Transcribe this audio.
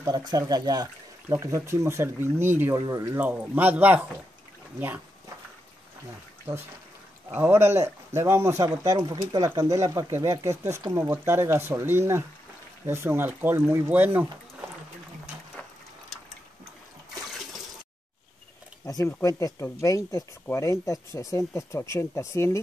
Para que salga ya lo que nosotros decimos el vinillo, lo más bajo. Ya. Entonces, ahora le vamos a botar un poquito la candela para que vea que esto es como botar gasolina. Es un alcohol muy bueno. Hacemos cuenta estos 20, estos 40, estos 60, estos 80, 100 litros.